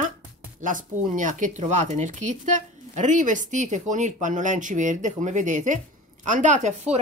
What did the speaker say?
La spugna che trovate nel kit, rivestite con il pannolenci verde, come vedete, andate a